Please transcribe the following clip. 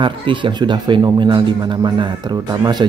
Artis yang sudah fenomenal di mana-mana, terutama.